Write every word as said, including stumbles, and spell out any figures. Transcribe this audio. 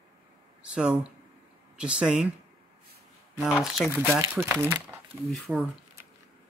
So, just saying. Now let's check the back quickly before.